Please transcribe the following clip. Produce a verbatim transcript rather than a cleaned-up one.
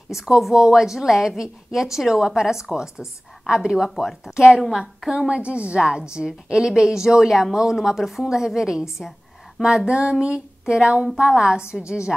Escovou-a de leve e atirou-a para as costas. Abriu a porta. Quero uma cama de jade. Ele beijou-lhe a mão numa profunda reverência. Madame terá um palácio de jade.